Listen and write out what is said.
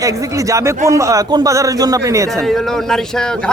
Exactly যাবে কোন কোন বাজারের জন্য আপনি নিয়েছেন? এই হলো নারিশা।